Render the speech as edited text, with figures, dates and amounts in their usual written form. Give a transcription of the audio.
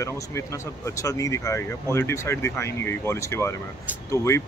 रहा हूँ उसमें इतना सब अच्छा नहीं दिखाया गया, पॉजिटिव साइड दिखाई नहीं गई कॉलेज के बारे में। तो वही।